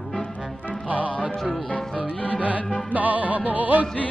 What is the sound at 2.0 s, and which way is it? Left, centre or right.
Music, left.